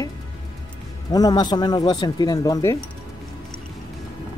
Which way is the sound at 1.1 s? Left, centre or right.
Centre.